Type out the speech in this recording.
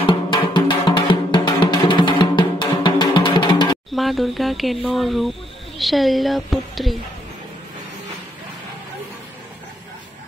माँ दुर्गा के 9 रूप। शैलपुत्री।